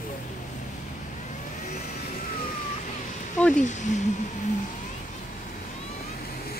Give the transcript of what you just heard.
Odi.